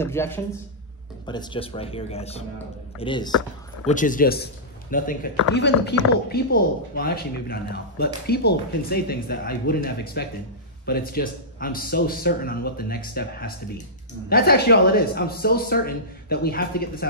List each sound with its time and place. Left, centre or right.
0.0 s a man's voice: centre; by 17.1 s left